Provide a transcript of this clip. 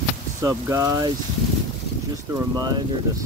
What's up, guys? Just a reminder to